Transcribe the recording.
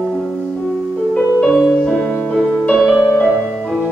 (no speech)